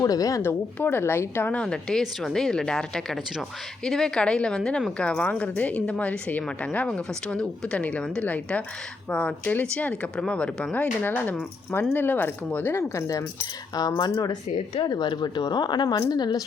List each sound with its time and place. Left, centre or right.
0.0 s a woman's voice: left
0.4 s speech: left
1.5 s a woman's voice: centre
12.7 s speech: left
13.4 s speech: left
14.8 s speech: left